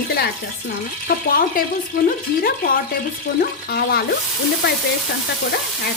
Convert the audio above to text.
Add చేస్తున్నాను. ఒక పావు టేబుల్ స్పూను జీరా, పావు టేబుల్ స్పూను ఆవాలు, ఉల్లిపాయ పేస్ట్ అంతా కూడా యాడ్.